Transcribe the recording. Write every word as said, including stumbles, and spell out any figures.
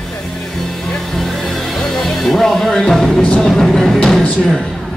We're all very lucky to be celebrating our New Year's here.